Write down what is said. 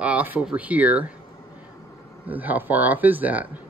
Off over here. How far off is that?